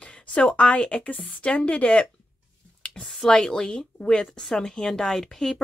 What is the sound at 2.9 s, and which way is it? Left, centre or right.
Speech, centre.